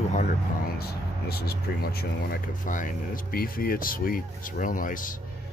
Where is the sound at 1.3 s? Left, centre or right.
Left.